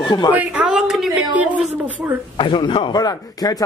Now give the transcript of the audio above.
Wait, how long can you make me invisible for? I don't know. Hold on. Can I tell?